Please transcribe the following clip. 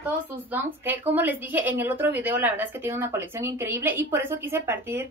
Todos sus donks, que como les dije en el otro video, la verdad es que tiene una colección increíble y por eso quise partir.